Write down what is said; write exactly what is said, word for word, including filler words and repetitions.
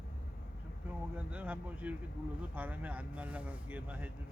평평하게 한 다음에 한 번씩 이렇게 눌러서 바람에 안 날아가게만 해주는.